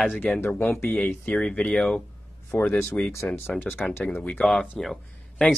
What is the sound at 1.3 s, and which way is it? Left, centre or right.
Speech, centre.